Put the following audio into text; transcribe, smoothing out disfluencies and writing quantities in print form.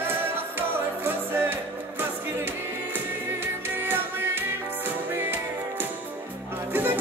החורף הזה מזכירים לי ימים קסומים.